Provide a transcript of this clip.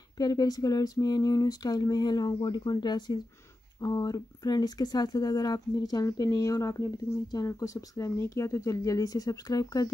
प्यारे प्यारे से कलर्स में है, new new style में है long body cone dresses. और फ्रेंड इसके साथ साथ अगर आप मेरे चैनल पे नए हैं और आपने अभी तक मेरे चैनल को सब्सक्राइब नहीं किया तो जल्दी जल्दी से सब्सक्राइब कर।